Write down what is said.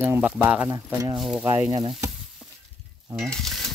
Yung bakbakan na. Kanya hukayin niya na. Oh.